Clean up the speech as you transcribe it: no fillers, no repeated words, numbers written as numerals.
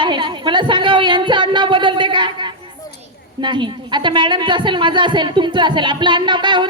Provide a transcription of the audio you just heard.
आहे. मला सांगा हो, यांचं आडनाव बदलते का? नाही. आता मॅडमचं असेल, माझं असेल, तुमचं असेल, आपलं आडनाव काय होत?